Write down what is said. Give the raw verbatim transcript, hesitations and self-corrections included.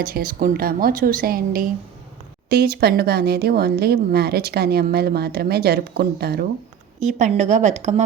చేసుకుంటామో చూసేయండి. తీజ్ పండుగ అనేది ఓన్లీ మ్యారేజ్ కాని అమ్మాయిలు మాత్రమే జరుపుకుంటారు. ఈ పండుగ బతుకమ్మ.